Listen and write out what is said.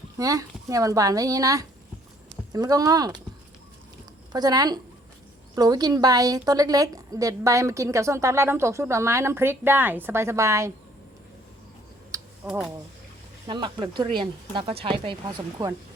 เนี่ยหวานๆไว้อย่างนี้นะ เดี๋ยวมันก็งอก เพราะฉะนั้น ปลูกไว้กินใบต้นเล็ก ๆ เด็ดใบมากินกับส้มตำราดน้ำตกชุดหน่อไม้น้ำพริกได้สบายๆ โอ้โห น้ำหมักเปลือกทุเรียนเราก็ใช้ไปพอสมควร